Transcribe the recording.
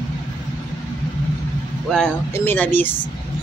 Well, it may not be.